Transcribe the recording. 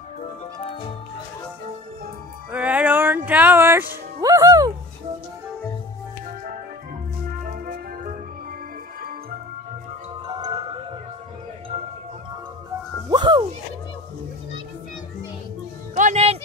We're at Hourna Towers. Woohoo! Woohoo! Go on then.